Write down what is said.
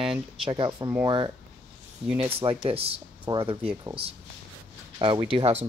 And check out for more units like this for other vehicles. We do have some